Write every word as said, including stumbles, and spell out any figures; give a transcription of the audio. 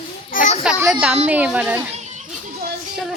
এখন কাঁঠালের দাম নেই এবার আর। চলো।